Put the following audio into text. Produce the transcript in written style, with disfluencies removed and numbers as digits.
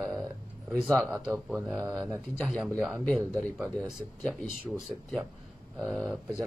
Result ataupun natijah yang beliau ambil daripada setiap isu, setiap perjalanan.